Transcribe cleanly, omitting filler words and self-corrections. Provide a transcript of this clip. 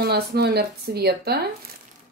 У нас номер цвета.